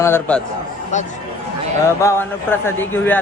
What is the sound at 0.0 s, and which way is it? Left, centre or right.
Speech, centre.